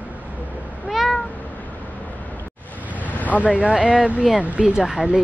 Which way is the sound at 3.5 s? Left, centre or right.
Right.